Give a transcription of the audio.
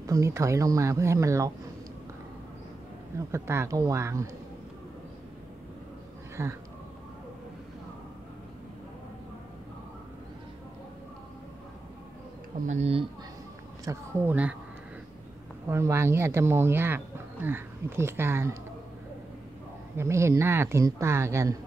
ตรงนี้ถอยลงมาเพื่อให้มันล็อก แล้วก็ตาก็วาง ค่ะ พอมัน สักครู่นะ พอมันวางนี้อาจจะมองยาก วิธีการ อย่าไม่เห็นหน้าเห็นตากัน